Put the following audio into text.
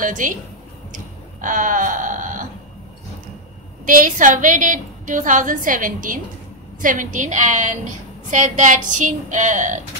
They surveyed it 2017 and said that.